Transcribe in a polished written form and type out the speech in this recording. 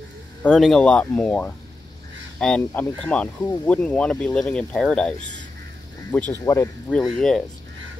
Earning a lot more. And I mean, come on, who wouldn't want to be living in paradise? Which is what it really is.